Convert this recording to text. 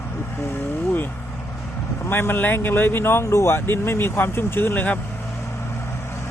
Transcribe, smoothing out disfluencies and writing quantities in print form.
โอ้โห ทำไมมันแรงจังเลยพี่น้องดูอ่ะ ดินไม่มีความชุ่มชื้นเลยครับ